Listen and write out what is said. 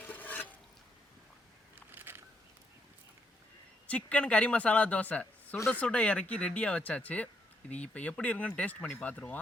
Chicken கறி மசாலா தோசை சுட சுட இறக்கி ரெடியாக வச்சாச்சு. இது இப்போ எப்படி இருக்குன்னு டேஸ்ட் பண்ணி பார்த்துருவோம்.